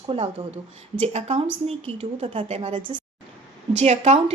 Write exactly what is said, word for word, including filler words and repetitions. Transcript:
ખોલાવતો હતો, જે એકાઉન્ટ્સની કીટો તથા તેમાં રજિસ્ટર જે એકાઉન્ટ.